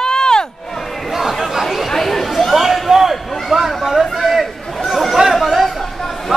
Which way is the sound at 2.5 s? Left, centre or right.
Centre.